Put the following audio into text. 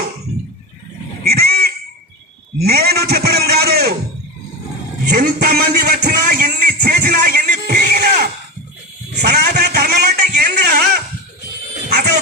ఇది నేను చెప్పడం కాదు, ఎంతమంది వచ్చినా, ఎన్ని చేసినా, ఎన్ని పీకినా సనాతన ధర్మం అంటే ఏందిరా? అసలు.